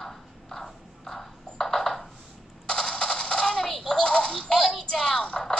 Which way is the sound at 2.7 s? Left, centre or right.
Centre.